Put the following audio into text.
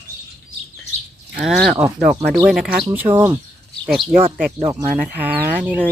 ออกดอกมาด้วยนะคะคุณผู้ชม แตกยอดแตกดอกมานะคะ นี่เลย